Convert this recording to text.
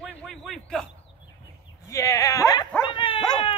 Weave, weave, weave, go. Yeah, that's